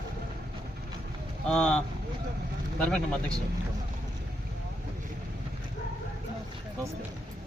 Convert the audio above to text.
ಬರ್ಬೇಕು ನಮ್ಮ ಅಧ್ಯಕ್ಷರು. ನಮಸ್ಕಾರ.